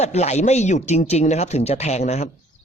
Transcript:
อดไหลไม่หยุดจริง ๆ นะครับ ถึงจะแทงนะครับ